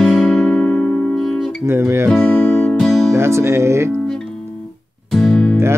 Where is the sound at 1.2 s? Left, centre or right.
Centre.